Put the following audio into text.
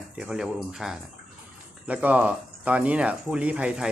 ที่เขาเรียกว่าอุ้มฆ่านะ แล้วก็ตอนนี้เนี่ยผู้ลี้ภัยไทย